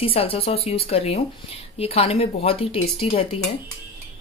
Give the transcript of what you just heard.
Salsa sauce use कर रही हूँ। ये खाने में बहुत ही टेस्टी रहती है।